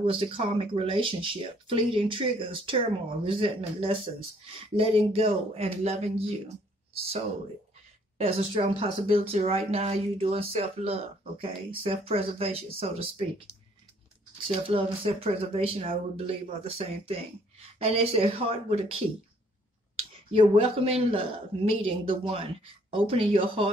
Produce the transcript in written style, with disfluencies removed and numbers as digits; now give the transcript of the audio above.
Was the karmic relationship, fleeting triggers, turmoil, resentment, lessons, letting go and loving you. So there's a strong possibility right now you're doing self-love, okay? Self-preservation, so to speak. Self-love and self-preservation, I would believe, are the same thing. And they said heart with a key. You're welcoming love, meeting the one, opening your heart.